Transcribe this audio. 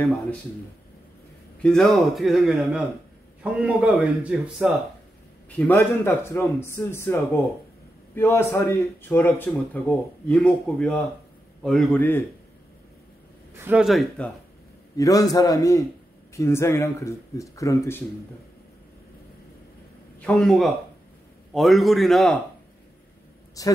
많으십니다. 빈상은 어떻게 생겼냐면 형모가 왠지 흡사 비 맞은 닭처럼 쓸쓸하고 뼈와 살이 조화롭지 못하고 이목구비와 얼굴이 틀어져 있다. 이런 사람이 빈상이란 그런 뜻입니다. 형모가 얼굴이나